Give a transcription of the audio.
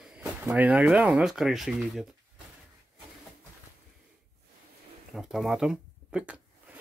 А иногда у нас крыша едет. Автоматом. Пык.